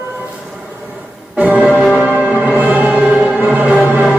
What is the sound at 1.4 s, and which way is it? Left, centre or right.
Music, centre.